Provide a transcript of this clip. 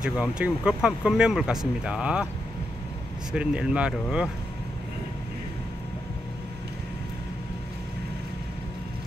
지금 급한 급매물 같습니다. 서린 엘마르.